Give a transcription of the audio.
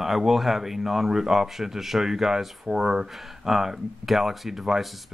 I will have a non-root option to show you guys for Galaxy devices.